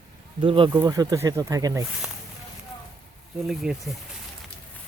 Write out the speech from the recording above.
দুর্ভাগ্যবশত সেটা থাকে নাই, চলে গিয়েছে।